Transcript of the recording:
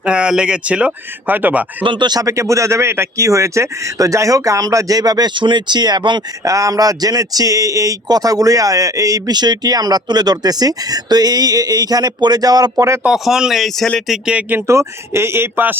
লেগেছিল হয়তোবা। তদন্ত সাপেক্ষে বোঝা যাবে এটা কি হয়েছে। তো যাই হোক, আমরা যেভাবে শুনেছি এবং আমরা জেনেছি এই কথাগুলোই, এই বিষয়টি আমরা তুলে ধরতেছি। তো এইখানে পড়ে যাওয়ার পরে তখন এই ছেলেটিকে কিন্তু এই পাশ।